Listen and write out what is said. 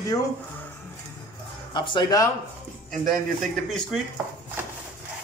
You upside down, and then you take the biscuit.